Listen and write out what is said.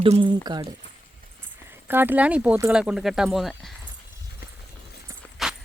കാട്. കാട്ടിലാണ് ഈ പോത്തുകളെ കൊണ്ട് കെട്ടാൻ പോകുന്നത്.